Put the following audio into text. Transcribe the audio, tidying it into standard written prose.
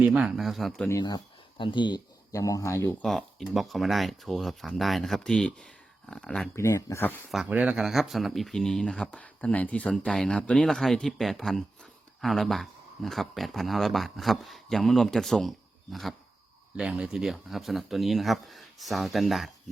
ดีมากนะครับสำหรับตัวนี้นะครับ ท่านที่ยังมองหาอยู่ก็inbox เข้ามาได้โทรสอบถามได้นะครับ ที่ ร้านพิเนตนะครับ ฝากไว้ด้วยแล้วกันนะครับสำหรับ EP นี้นะครับท่านไหนที่สนใจนะครับ ตัวนี้ราคาอยู่ที่ 8,500 บาทนะครับ 8,500 บาทนะครับยังไม่รวมจัดส่งนะครับ แรงเลยทีเดียวนะครับสำหรับตัวนี้นะครับ sound standard.